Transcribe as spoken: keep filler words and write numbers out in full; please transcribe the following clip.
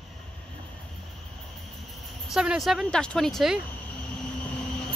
seven oh seven dash twenty-two.